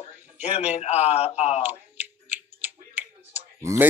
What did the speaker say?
Him and